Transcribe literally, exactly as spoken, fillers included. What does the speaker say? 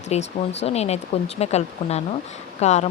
Three spoons నేనైతే కొంచెమే కలుపుకున్నాను కారం.